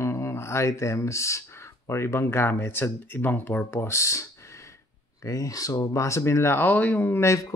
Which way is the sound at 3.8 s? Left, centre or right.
Left.